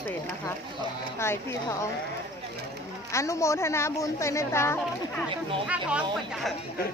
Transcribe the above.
เศษนะคะ ใครที่ท้อง อนุโมทนาบุญไปนะจ๊ะ ถ้าท้องก็จะ